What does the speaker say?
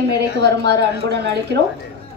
மேடைக்கு வருமாறு அன்புடன் அழைக்கிறோம்.